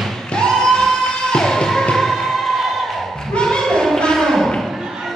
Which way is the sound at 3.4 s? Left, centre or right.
Centre.